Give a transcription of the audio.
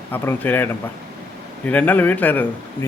அப்புறம் சரியாயிடும்பா. நீ 2 நாள் வீட்டில் இரு. நீ.